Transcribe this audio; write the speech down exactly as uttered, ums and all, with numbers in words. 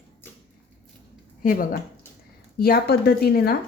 हे बघा, या पद्धतीने ना.